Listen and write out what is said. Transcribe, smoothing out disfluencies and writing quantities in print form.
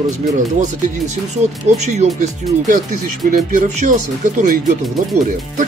Размера 21700 общей емкостью 5000 мАч, которая идет в наборе. Так.